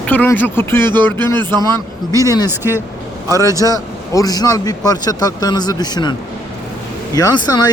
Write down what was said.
Turuncu kutuyu gördüğünüz zaman biliniz ki araca orijinal bir parça taktığınızı düşünün. Yan sanayi.